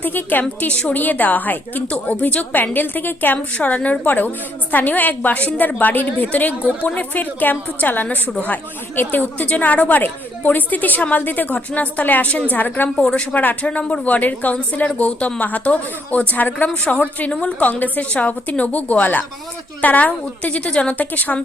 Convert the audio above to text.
থেকে ক্যাম্পটি সরিয়ে দেওয়া হয়। কিন্তু অভিযোগ, প্যান্ডেল থেকে ক্যাম্প সরানোর পরেও স্থানীয় এক বাসিন্দার বাড়ির ভেতরে গোপনে ফের ক্যাম্প চালানো শুরু হয়। এতে উত্তেজনা আরও বাড়ে। পরিস্থিতি সামাল দিতে ঘটনাস্থলে আসেন ঝাড়গ্রাম পৌরসভার 18 নম্বর ওয়ার্ডের কাউন্সিলর গৌতম মাহাতো ও ঝাড়গ্রাম শহর তৃণমূল কংগ্রেসের সভাপতি নবু গোয়ালা। তারা উত্তেজিত জনতাকে শান্ত